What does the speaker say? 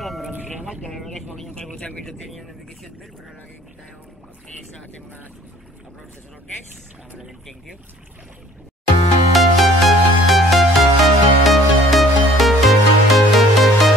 Maraming salamat. Kaya guys, huwag niyong kalimutan pindutin yung notification bell para lagi tayong update sa ating mga upload sa sunod guys. Maraming thank you.